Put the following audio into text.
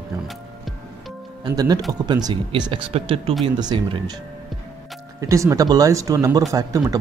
And the net occupancy is expected to be in the same range. It is metabolized to a number of active